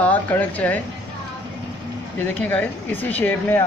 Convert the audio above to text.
कड़क चाय। ये देखें गाइस, इसी शेप में।